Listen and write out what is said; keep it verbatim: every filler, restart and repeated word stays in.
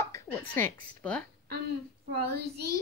What's next, Black? Um, Rosie.